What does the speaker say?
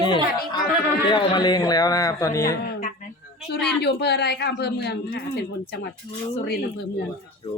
นี่ เปรี้ยวมะเร็งแล้วนะครับตอนนี้ สุรินทร์อยู่อำเภออะไรคะอำเภอเมืองค่ะ เป็นคนจังหวัดสุรินทร์อำเภอเมือง ดู